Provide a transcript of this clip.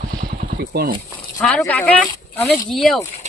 શીખવાનું. સારું કાકા, અમે જઈએ.